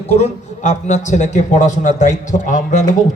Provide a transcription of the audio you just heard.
করুন, আপনার ছেলেকে পড়াশোনার দায়িত্ব আমরা নেব।